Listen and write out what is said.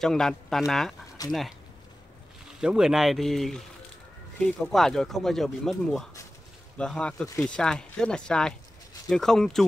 Trong tán lá thế này. Giống bưởi này thì khi có quả rồi không bao giờ bị mất mùa và hoa cực kỳ sai, rất là sai, nhưng không trùm.